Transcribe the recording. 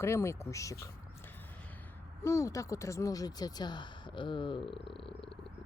Окремий кущик. Ну, так от розмножується ця.